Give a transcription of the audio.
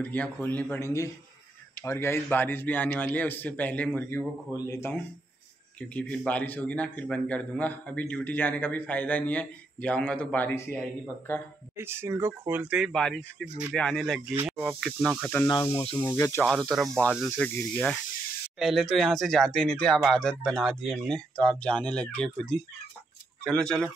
मुर्गियाँ खोलनी पड़ेंगी। और गाइस बारिश भी आने वाली है, उससे पहले मुर्गियों को खोल लेता हूँ, क्योंकि फिर बारिश होगी ना, फिर बंद कर दूंगा। अभी ड्यूटी जाने का भी फ़ायदा नहीं है, जाऊंगा तो बारिश ही आएगी पक्का। इस इनको खोलते ही बारिश की बूंदें आने लग गई हैं। तो अब कितना ख़तरनाक मौसम हो गया, चारों तरफ बादल से घिर गया है। पहले तो यहाँ से जाते ही नहीं थे, अब आदत बना दी हमने, तो आप जाने लग गए खुद ही। चलो चलो।